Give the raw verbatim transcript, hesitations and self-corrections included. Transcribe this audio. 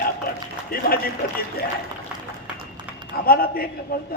आपण, ही माझी प्रतिज्ञा आहे. आम्हाला ते कळतं.